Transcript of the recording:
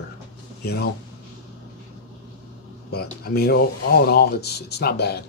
You know. But I mean, all in all, it's not bad.